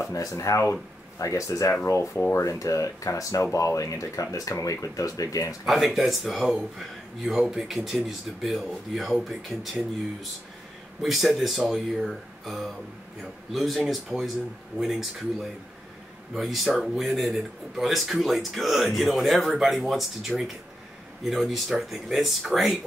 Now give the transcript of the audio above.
Toughness, and how, I guess, does that roll forward into kind of snowballing into this coming week with those big games? I think that's the hope. You hope it continues to build. You hope it continues. We've said this all year. Losing is poison, winning's Kool-Aid. You start winning, and oh, this Kool-Aid's good, and everybody wants to drink it. And you start thinking, it's great.